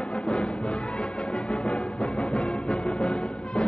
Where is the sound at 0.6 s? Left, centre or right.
Left.